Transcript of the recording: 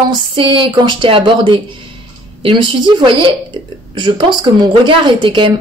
Lancé quand je t'ai abordé. Et je me suis dit, voyez, je pense que mon regard était quand même